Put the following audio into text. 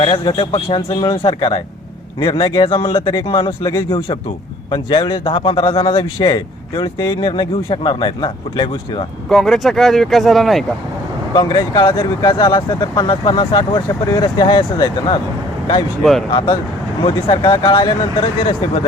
बऱ्याच घटक पक्षांचं मिळून सरकार आहे. निर्णय घ्यायचा म्हणलं तर एक माणूस लगेच घेऊ शकतो, पण ज्यावेळेस 10-15 जणांचा विषय आहे त्यावेळेस ते निर्णय घेऊ शकणार नाहीत ना कुठल्याही गोष्टीचा. काँग्रेसच्या काळात विकास झाला नाही का? काँग्रेस काळात जर विकास झाला असता तर 50-50 60 वर्षापूर्वी रस्ते आहे असं जायचं ना अजून काय विषय. आता मोदी सरकार काळ आल्यानंतरच ते रस्ते बदल.